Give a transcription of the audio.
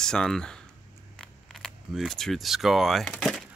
Sun move through the sky.